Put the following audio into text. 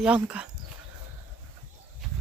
Янка.